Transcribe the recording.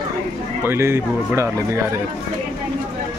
पहिल्यै बुढाहरूले बिगारे।